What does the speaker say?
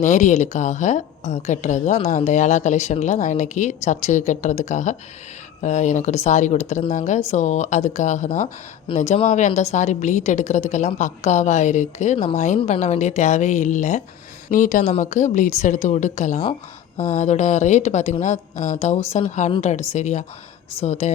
நேரியலுக்காக கட்டுறது தான். நான் அந்த ஏழா கலெக்ஷனில் நான் இன்றைக்கி சர்ச்சுக்கு கட்டுறதுக்காக எனக்கு ஒரு சாரி கொடுத்துருந்தாங்க. ஸோ அதுக்காக தான். நிஜமாகவே அந்த சாரி ப்ளீட் எடுக்கிறதுக்கெல்லாம் பக்காவாக இருக்குது. நம்ம அயன் பண்ண வேண்டிய தேவையே இல்லை. நீட்டாக நமக்கு ப்ளீட்ஸ் எடுத்து உடுக்கலாம். அதோட ரேட்டு பார்த்திங்கன்னா 1100 சரியா. ஸோ.